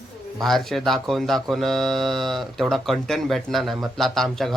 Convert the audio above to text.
बाहेरचे दाखवून दाखवून तेवढा कंटेंट भेटणार नाही. म्हटलं आता आमच्या.